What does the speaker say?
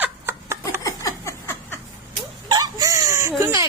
คุณแม่